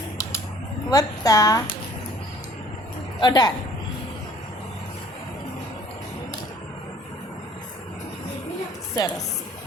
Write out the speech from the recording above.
વત્તા 18. સરસ.